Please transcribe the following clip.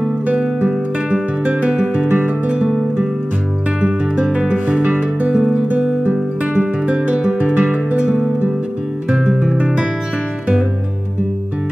(no speech)